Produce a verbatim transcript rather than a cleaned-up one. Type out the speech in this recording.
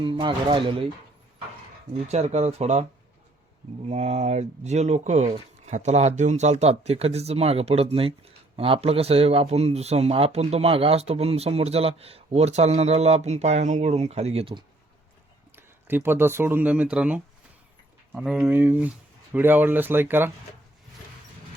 मागं राहिलेलो आहे. विचार करा थोडा. मा- जे लोक हाताला हात देऊन चालतात ते कधीच मागं पडत नाही. पण आपलं कसं आहे, आपण सम आपण तो मागं असतो, पण समोरच्याला वर चालणाऱ्याला आपण पायानं ओढून खाली घेतो. ती पद्धत सोडून द्या मित्रांनो. आणि व्हिडिओ आवडल्यास लाईक करा.